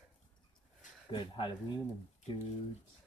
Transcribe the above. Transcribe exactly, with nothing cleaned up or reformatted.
Good Halloween, dudes.